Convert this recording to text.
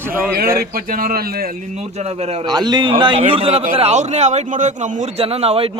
ಹೇಳೋರು 20 ಜನ ಅವ್ರು, ಅಲ್ಲಿ 100 ಜನ ಬೇರೆ ಅವ್ರೆ. ಅಲ್ಲಿ ಇನ್ನ 200 ಜನ ಬರ್ತಾರೆ. ಅವ್ರನ್ನೇ ಅವಾಯ್ಡ್ ಮಾಡ್ಬೇಕು, ನಮ್ಮ ಮೂರು ಜನನ ಅವಾಯ್ಡ್.